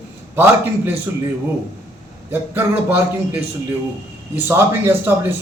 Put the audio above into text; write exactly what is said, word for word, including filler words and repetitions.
Parking ప్లేసులు లేవు. ఎక్కడ కూడా పార్కింగ్ ప్లేసులు లేవు. ఈ షాపింగ్ ఎస్టాబ్లిష్.